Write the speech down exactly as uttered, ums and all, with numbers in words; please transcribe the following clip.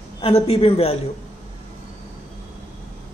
and the P P M value.